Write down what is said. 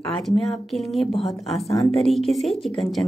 आज मैं आपके लिए बहुत आसान तरीके से चिकन।